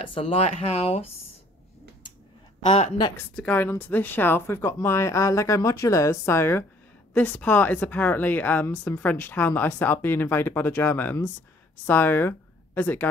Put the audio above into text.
It's a lighthouse. Next, going onto this shelf, we've got my Lego modulars. So this part is apparently some French town that I set up being invaded by the Germans. So as it